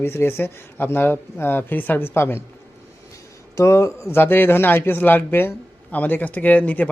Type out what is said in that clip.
রয়েছে, আপনারা free service পাবেন। তো যাদের এই ধরনের আইপিএস লাগবে আমাদের কাছ থেকে নিতে।